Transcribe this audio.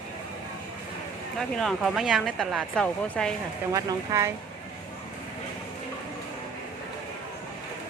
แล้วพี่น้องเขามาย่างในตลาดเสาโพไซค่ะ จังหวัดหนองคาย